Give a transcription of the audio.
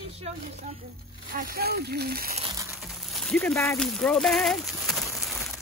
Let me show you something. I showed you. You can buy these grow bags.